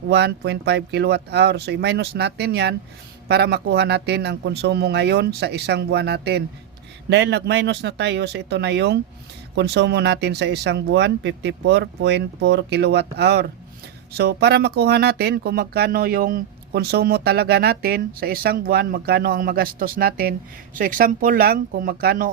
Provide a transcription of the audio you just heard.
1.5 kilowatt hour. So i-minus natin yan para makuha natin ang konsumo ngayon sa isang buwan natin. Dahil nag-minus na tayo, so ito na yung konsumo natin sa isang buwan, 54.4 kilowatt hour. So para makuha natin kung magkano yung konsumo talaga natin sa isang buwan, magkano ang magastos natin. So example lang kung magkano.